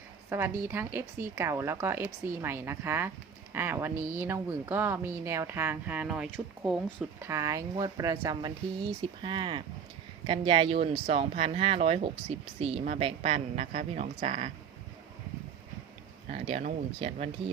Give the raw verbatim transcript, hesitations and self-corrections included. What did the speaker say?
สวัสดีทั้ง FC เก่าแล้วก็ FC ใหม่นะคะอ่าวันนี้น้องหวึงก็มีแนวทางฮานอยชุดโค้งสุดท้ายงวดประจำวันที่ ยี่สิบห้า กันยายน สองพันห้าร้อยหกสิบสี่ มาแบ่งปันนะคะ พี่น้องจ๋า อ่าเดี๋ยวน้องหวึงเขียนวันที่